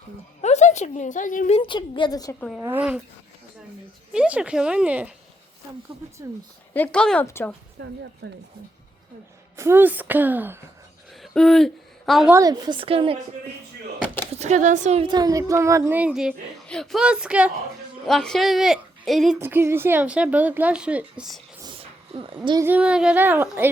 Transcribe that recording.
Ama sen çekmiyorsun. Sadece beni çek ya da çekmiyor. Hadi anneciğim. Beni çekiyorum anne. Tamam, kapatır mısın? Reklam yapacağım. Sen de yapma reklam. Fıska. Öl. Aa, var ya Fıska'nın. Fıska'dan sonra bir tane reklam var, neydi? Fıska. Bak şöyle bir elit gibi bir şey yapmışlar. Balıklar şu. Duyduğuma göre.